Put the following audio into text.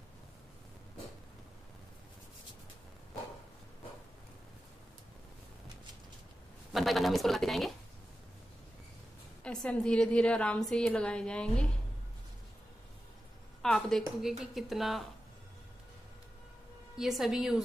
One by one हम इसको लगाते जाएंगे। ऐसे हम धीरे धीरे आराम से ये लगाए जाएंगे। आप देखोगे कि कितना ये सभी यूज।